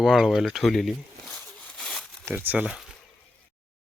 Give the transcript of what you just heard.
वाळवायला ठेवलेली. तर चला.